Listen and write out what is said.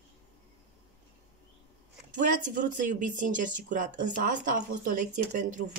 Voi ați vrut să iubiți sincer și curat, însă asta a fost o lecție pentru voi.